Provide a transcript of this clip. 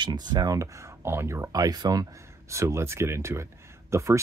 Sound on your iPhone. So let's get into it. The first